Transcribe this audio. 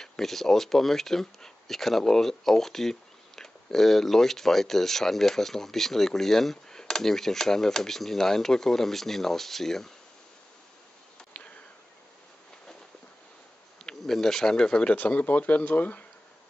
Wenn ich das ausbauen möchte. Ich kann aber auch die Leuchtweite des Scheinwerfers noch ein bisschen regulieren, indem ich den Scheinwerfer ein bisschen hineindrücke oder ein bisschen hinausziehe. Wenn der Scheinwerfer wieder zusammengebaut werden soll,